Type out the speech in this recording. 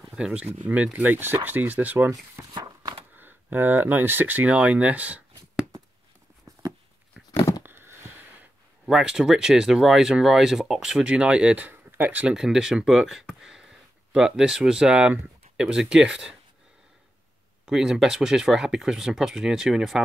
I think it was mid-late 60s, this one. 1969, this. Rags to Riches, The Rise and Rise of Oxford United. Excellent condition book. But this was, it was a gift. Greetings and best wishes for a happy Christmas and prosperous new year to you and your family.